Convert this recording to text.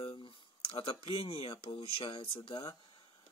Отопления, получается, да.